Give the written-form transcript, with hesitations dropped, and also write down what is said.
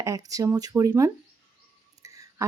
1 চামচ পরিমাণ। আর